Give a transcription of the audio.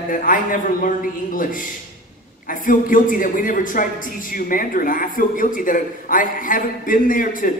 I never learned English. I feel guilty that we never tried to teach you Mandarin. I feel guilty that I haven't been there to